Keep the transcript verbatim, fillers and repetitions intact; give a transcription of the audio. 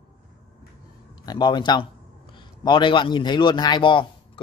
Đấy, bo bên trong. Bo đây các bạn nhìn thấy luôn hai bo.